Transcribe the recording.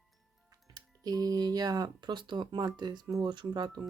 І я просто мати з молодшим братом.